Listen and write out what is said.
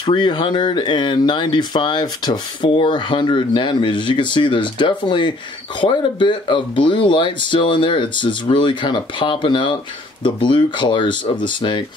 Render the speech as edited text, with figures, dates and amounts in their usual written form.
395 to 400 nanometers. You can see there's definitely quite a bit of blue light still in there. It's really kind of popping out the blue colors of the snake.